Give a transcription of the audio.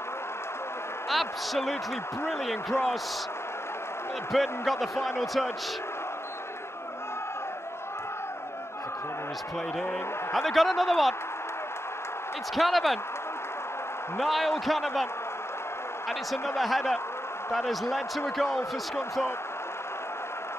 Absolutely brilliant cross. Burton got the final touch. The corner is played in, and they've got another one. It's Canavan. Niall Canavan. And it's another header that has led to a goal for Scunthorpe.